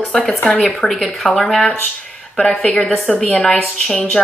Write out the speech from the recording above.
Looks like it's gonna be a pretty good color match, but I figured this would be a nice change